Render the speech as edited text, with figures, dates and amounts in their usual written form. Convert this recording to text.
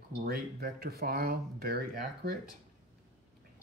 Great vector file, very accurate.